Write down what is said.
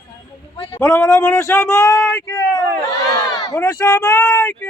বলো বলো মনসা মাইকে, মনসা মাইকে।